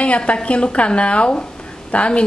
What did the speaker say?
Tá aqui no canal, tá, meninas?